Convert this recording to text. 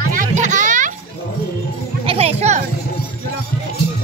একবার এসো।